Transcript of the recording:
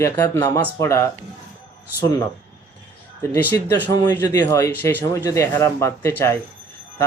রাকাত নামাজ পড়া সুন্নত। নিষিদ্ধ সময় যদি হয়, সেই সময় যদি এহরাম বাঁধতে চায়,